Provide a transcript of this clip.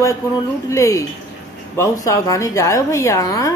कोनो लूट ले। बहुत सावधानी जायो भैया, हाँ।